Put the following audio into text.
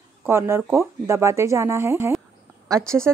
Corner को दबाते जाना है। अच्छे से।